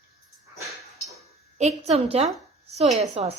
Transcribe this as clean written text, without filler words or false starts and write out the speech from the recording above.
1 चमचा soya sauce.